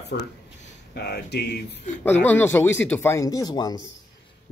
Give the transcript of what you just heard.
Effort. Dave. But it was not so easy to find these ones.